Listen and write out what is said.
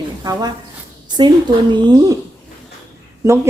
นะคะว่า เส้นตัวนี้ นก